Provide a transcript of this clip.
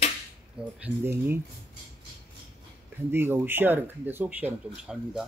밴댕이가 씨알은 큰데 속씨알은 좀 잘입니다.